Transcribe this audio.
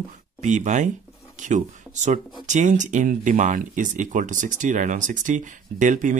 P by Q. So change in demand is equal to 60, write down 60. Del P.